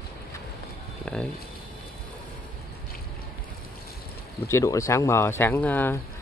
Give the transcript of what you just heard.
Đấy. Một chế độ sáng mờ, sáng.